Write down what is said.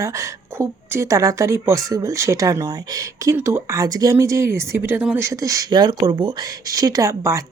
খুব যে তাড়াতাড়ি পসিবল সেটা নয়। কিন্তু আজকে আমি যে রেসিপিটা তোমাদের সাথে শেয়ার করব সেটা।